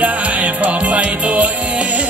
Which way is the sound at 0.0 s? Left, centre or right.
Right.